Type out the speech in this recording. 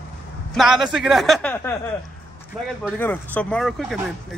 Nah, let's take it out. Nah, guys, but they're gonna swap them out real quick and then.